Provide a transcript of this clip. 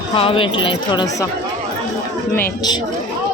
हा भेटलाय थोडासा मॅच.